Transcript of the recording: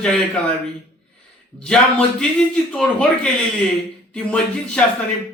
जाहीर करावी. ज्या मस्जिदीची तोडफोड केलेली आहे ती मस्जिद शासनाने.